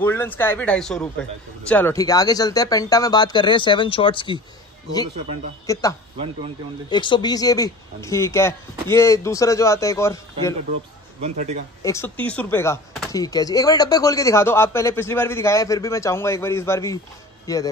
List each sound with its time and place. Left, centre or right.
0.0 s a man's voice: centre
5.7 s a man's voice: centre
11.1 s a man's voice: centre
11.8 s a man's voice: centre